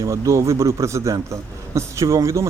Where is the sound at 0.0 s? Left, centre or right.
Right.